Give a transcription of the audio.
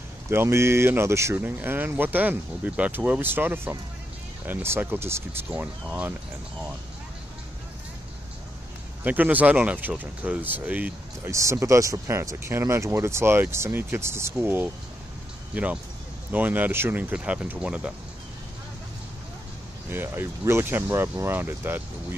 There'll be another shooting, and what then? We'll be back to where we started from. And the cycle just keeps going on and on. Thank goodness I don't have children, because I sympathize for parents. I can't imagine what it's like sending kids to school, knowing that a shooting could happen to one of them. Yeah, I really can't wrap around it that we